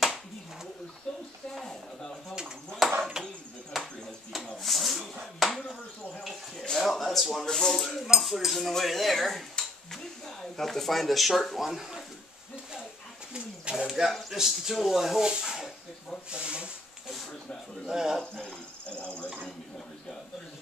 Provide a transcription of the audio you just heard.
He's so sad about how right-wing the country has become. We have universal health care. Well, that's wonderful. The muffler's in the way there. Have to find a short one. I've got just the tool, I hope, 6 months, 7 months, and Chris Matthews for that. And how right-wing the country's gotten.